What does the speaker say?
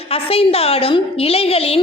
அசைந்தாடும் இலைகளின்.